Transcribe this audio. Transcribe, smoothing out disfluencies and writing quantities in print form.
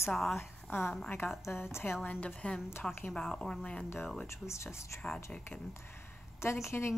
Saw, I got the tail end of him talking about Orlando, which was just tragic, and dedicating